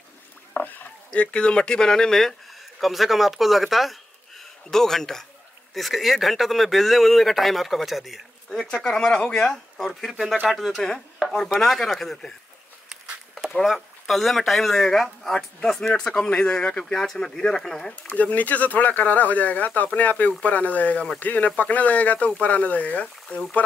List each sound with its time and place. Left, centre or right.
0.5 s rowboat: left
1.1 s speech: left; by 8.2 s centre
8.5 s speech: centre
13.7 s speech: centre
16.9 s speech: centre
18.0 s speech: left